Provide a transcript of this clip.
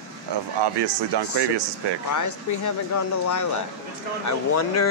Of obviously Donquavious' pick. Surprised we haven't gone to Lilac. I wonder